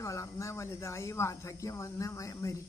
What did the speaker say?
വളർന്ന് വലുതായി വാർദ്ധക്യം വന്ന്.